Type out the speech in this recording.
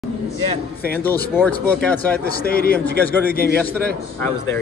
Yeah. FanDuel Sportsbook outside the stadium. Did you guys go to the game yesterday? I was there.